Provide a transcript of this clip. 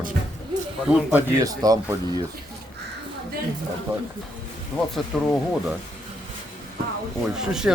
Тут подъезд, там подъезд. А так, 22 года. Ой, що ще.